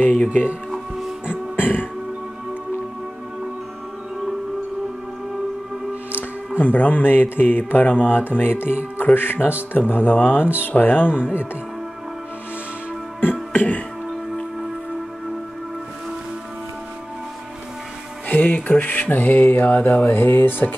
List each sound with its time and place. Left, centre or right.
0.0 s speech: left
0.7 s music: centre
1.6 s music: left
6.6 s mantra: left
9.1 s speech: left
13.5 s music: left
18.3 s mantra: left
20.1 s speech: left